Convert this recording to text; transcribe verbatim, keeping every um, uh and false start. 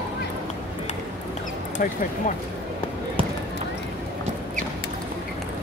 Tight, tight, come on.